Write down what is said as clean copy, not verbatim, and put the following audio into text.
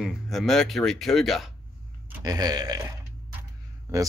The Mercury Cougar. Yeah. There's